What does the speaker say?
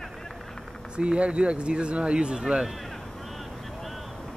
See, he had to do that because he doesn't know how to use his left.